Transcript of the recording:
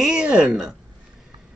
In.